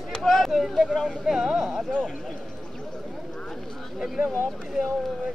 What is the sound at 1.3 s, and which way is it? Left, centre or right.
Speech, centre.